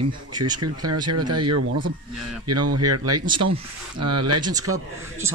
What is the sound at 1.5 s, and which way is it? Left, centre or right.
A man's voice, right.